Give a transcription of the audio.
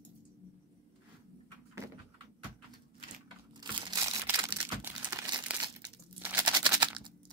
(no speech)